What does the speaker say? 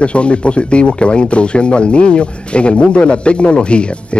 Son dispositivos que van introduciendo al niño en el mundo de la tecnología.